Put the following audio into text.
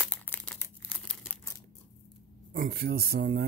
It feels so nice.